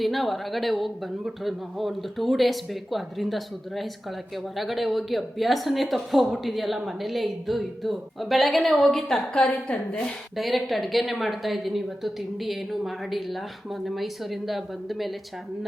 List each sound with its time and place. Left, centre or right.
0.0 s a woman's voice: centre
10.3 s speech: centre